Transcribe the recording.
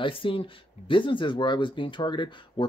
I've seen businesses where I was being targeted where